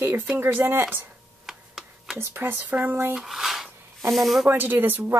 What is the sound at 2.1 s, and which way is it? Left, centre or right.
Speech, right.